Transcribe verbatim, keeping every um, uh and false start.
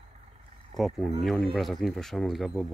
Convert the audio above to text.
Ka punë, njëri në Brazapin për shembull ka bë.